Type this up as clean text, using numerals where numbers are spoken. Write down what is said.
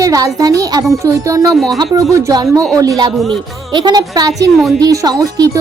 রাজধানী এবং চৈতন্য মহাপ্রভুর জন্ম ও লীলাভূমি। এখানে প্রাচীন মন্দির, সংস্কৃত।